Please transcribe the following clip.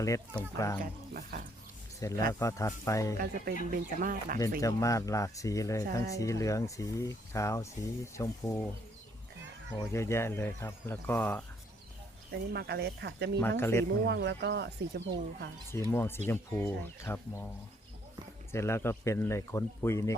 ล็ดตรงกลาง มาค่ะ เสร็จแล้วก็ถัดไป ก็จะเป็นเบญจมาศหลากสี เบญจมาศหลากสีเลย ใช่ ทั้งสีเหลืองสีขาวสีชมพู ค่ะ โอ้เยอะแยะเลยครับ แล้วก็ อันนี้มาการ์เรตค่ะ จะมีทั้ง มาการ์เรต สีม่วงแล้วก็สีชมพูค่ะ สีม่วงสีชมพู ใช่ค่ะ ครับหมอเสร็จแล้วก็เป็นในขนปุยนี่